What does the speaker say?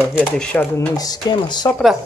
Eu havia deixado no esquema só para